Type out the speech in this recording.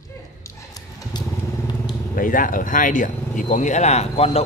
Lấy ra ở hai điểm thì có nghĩa là con đậu.